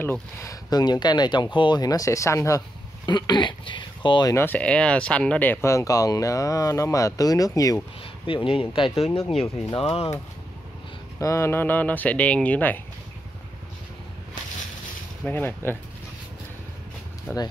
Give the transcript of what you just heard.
Luôn. Thường những cây này trồng khô thì nó sẽ xanh hơn. Khô thì nó sẽ xanh, nó đẹp hơn, còn nó mà tưới nước nhiều, ví dụ như những cây tưới nước nhiều thì nó sẽ đen như thế này. Mấy cái này đây. Ở đây.